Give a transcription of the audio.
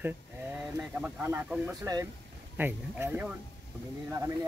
Eh, may kamag-anak akong Muslim. Ay, Ayun, bumili na kami ni.